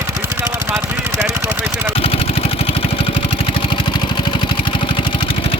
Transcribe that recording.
This is our Majhi, very professional.